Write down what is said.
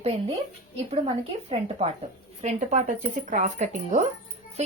అయిపోయింది. ఇప్పుడు మనకి ఫ్రంట్ పార్ట్ వచ్చేసి cross cutting. So.